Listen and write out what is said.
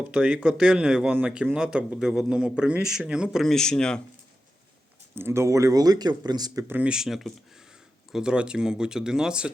Тобто і котельня, і ванна кімната буде в одному приміщенні. Ну, приміщення доволі велике. В принципі, приміщення тут квадратів, мабуть, 11.